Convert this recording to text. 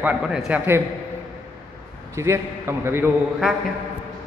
Các bạn có thể xem thêm chi tiết trong một cái video khác nhé.